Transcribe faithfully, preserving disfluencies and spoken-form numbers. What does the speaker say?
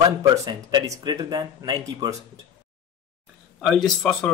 one percent, that is greater than ninety percent. I will just fast forward.